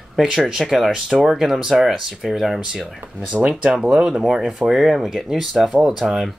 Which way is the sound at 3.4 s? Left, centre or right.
Centre.